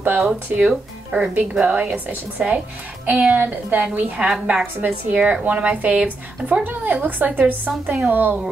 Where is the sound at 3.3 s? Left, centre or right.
Right.